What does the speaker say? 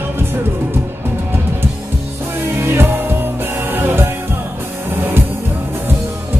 The truth. Sweet home Alabama.